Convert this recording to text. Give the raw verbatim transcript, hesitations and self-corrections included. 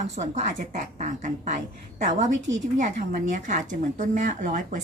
างส่วนก็อาจจะแตกต่างกันไป แต่ว่าวิธีที่วิทยาทำวันนี้ค่ะ จะเหมือนต้นแม่ร้อยเปอร์